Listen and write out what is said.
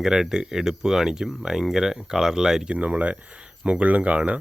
ഭയങ്കരമായിട്ട് എടുപ്പ് കാണിക്കും, ഭയങ്കര കളറിലായിരിക്കും നമ്മളെ മുകളിലും കാണുക.